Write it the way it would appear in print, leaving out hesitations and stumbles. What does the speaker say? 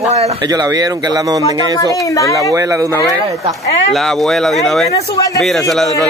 Ellos la vieron, que la no anden eso. Es la abuela de una vez. La abuela de una vez. Mira, esa es la.